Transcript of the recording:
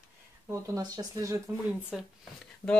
Вот у нас сейчас лежит в мыльнице два.